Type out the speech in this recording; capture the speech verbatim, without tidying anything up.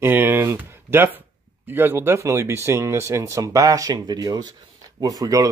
In def, you guys will definitely be seeing this in some bashing videos. If we go to